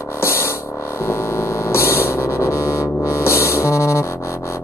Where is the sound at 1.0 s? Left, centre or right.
Left.